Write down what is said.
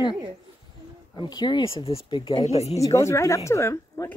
I'm curious of this big guy, but he's he goes right up to him. Look.